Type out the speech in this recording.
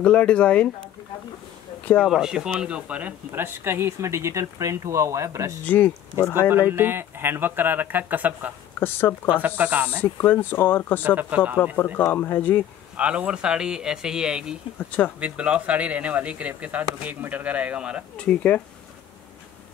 अगला डिज़ाइन क्या बात है, शिफॉन के ऊपर है, ब्रश का ही इसमें डिजिटल प्रिंट हुआ हुआ है ब्रश जी, और हाईलाइटिंग हैंडवर्क करा रखा है कसब का, कसब का काम है, सीक्वेंस और कसब का प्रॉपर काम है जी। ऑल ओवर साड़ी ऐसे ही आएगी। अच्छा, विद ब्लाउज साड़ी रहने वाली क्रेप के साथ, जो कि 1 मीटर का रहेगा हमारा। ठीक है।